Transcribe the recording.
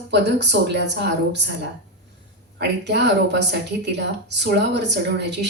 पदक चोरल्याचा आरोप झाला आणि त्या आरोपासाठी तिला सुळावर चढवण्याची.